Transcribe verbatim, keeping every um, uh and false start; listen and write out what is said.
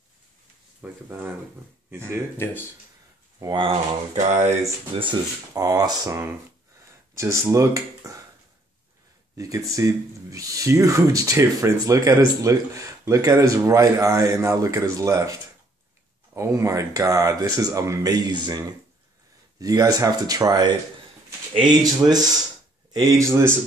Look at that eye. Look at that. You see it? Yes. Wow, guys, this is awesome. Just look. You can see huge difference. Look at his look look at his right eye and now look at his left. Oh my God, this is amazing. You guys have to try it. Ageless, ageless.